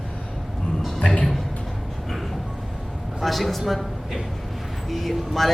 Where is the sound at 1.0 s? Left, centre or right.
Left.